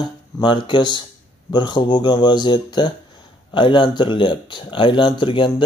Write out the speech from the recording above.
Markaz bir xil bo'lgan vaziyatda aylantirilyapti. Aylantirganda.